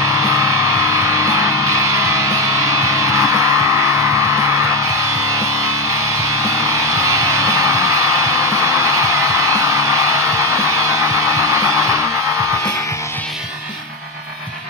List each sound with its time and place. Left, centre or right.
0.4 s music: right
6.4 s music: right